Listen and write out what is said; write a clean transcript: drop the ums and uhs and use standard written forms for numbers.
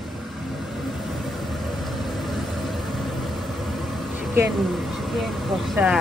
Chicken কষা।